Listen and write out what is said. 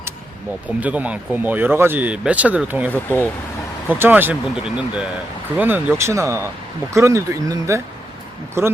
뭐 범죄도 많고 뭐 여러 가지 매체들을 통해서 또 걱정하시는 분들이 있는데, 그거는 역시나 뭐 그런 일도 있는데 그런.